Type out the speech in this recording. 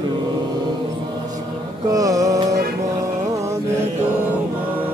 སྐར་མ་མེ་ཏོག་མ།